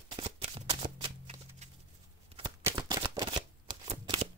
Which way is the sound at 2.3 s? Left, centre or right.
Right.